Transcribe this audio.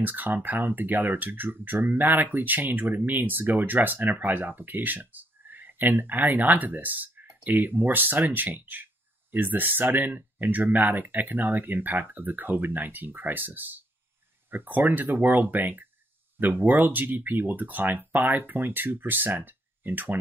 Compound together to dramatically change what it means to go address enterprise applications. And adding on to this, a more sudden change is the sudden and dramatic economic impact of the COVID-19 crisis. According to the World Bank, the world GDP will decline 5.2% in